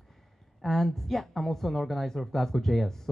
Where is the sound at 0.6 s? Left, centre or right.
Centre.